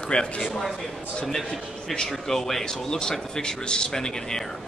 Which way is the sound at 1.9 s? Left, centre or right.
Centre.